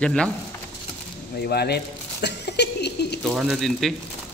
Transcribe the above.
Yan lang. May wallet. 200 NT.